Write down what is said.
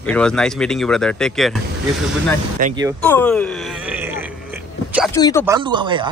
It was nice meeting you brother, take care. Yes, good night. Thank you. चाचू ये तो बंद हुआ है यार।